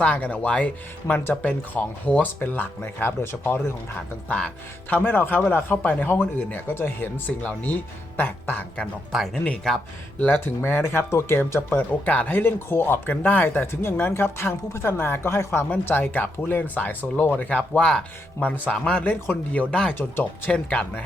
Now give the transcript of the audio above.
ร้างกันเอาไว้ มันจะเป็นของ host เป็นหลักนะครับ โดยเฉพาะเรื่องของฐานต่างๆทำให้เราครับเวลาเข้าไปในห้องคนอื่นเนี่ยก็จะเห็นสิ่งเหล่านี้แตกต่างกันออกไปนั่นเองครับ และถึงแม้นะครับตัวเกมจะเปิดโอกาสให้เล่น co-op กันได้ แต่ถึงอย่างนั้นครับทางผู้พัฒนาก็ให้ความมั่นใจกับผู้เล่นสายโซโล่นะครับว่ามันสามารถเล่นคนเดียวได้จนจบเช่นกันนะ